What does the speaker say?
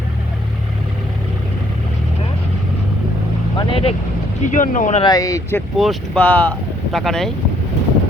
মানে এটা কি জন্য ওনারা এই চেকপোস্ট বা টাকা নেয়?